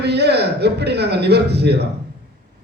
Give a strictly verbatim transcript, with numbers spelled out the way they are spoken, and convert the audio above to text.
எப்படி நாங்கள் நிவர்த்தி செய்யலாம்?